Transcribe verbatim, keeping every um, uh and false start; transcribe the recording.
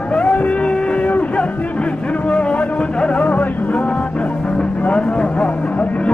وجاتني في السروال ودرايان. أنا.